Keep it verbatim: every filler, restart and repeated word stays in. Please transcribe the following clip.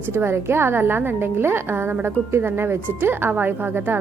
വെച്ചിട്ട് വരയ്ക്കുക. അതല്ലാന്നുണ്ടെങ്കിൽ നമ്മുടെ കുപ്പി തന്നെ വെച്ചിട്ട് ആ വായ്ഭാഗത്ത്.